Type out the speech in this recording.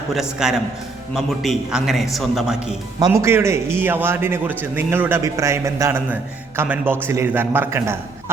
പുരസ്കാരം മമ്മൂട്ടി അങ്ങനെ സ്വന്തമാക്കി. മമ്മൂക്കയുടെ ഈ അവാർഡിനെ കുറിച്ച് നിങ്ങളുടെ അഭിപ്രായം എന്താണെന്ന് കമന്റ് ബോക്സിൽ എഴുതാൻ മറക്കണ്ട.